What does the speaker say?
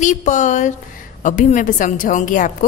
Creeper. अभी मैं समझाऊंगी आपको।